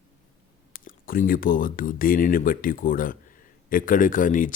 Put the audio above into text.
కృంగిపోవద్దు దేనిని బట్టి కూడా, ఎక్కడ కానీ.